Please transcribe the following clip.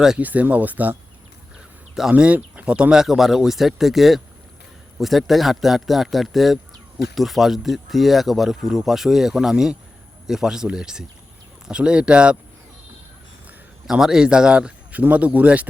একই সেম অবস্থা। তো আমি প্রথমে একেবারে ওই সাইড থেকে হাঁটতে হাঁটতে হাঁটতে হাঁটতে উত্তর পাশ দিয়ে একেবারে পূর্ব পাশ হয়ে এখন আমি এ পাশে চলে এসেছি। আসলে এটা আমার এই জায়গার শুধুমাত্র ঘুরে আসতে।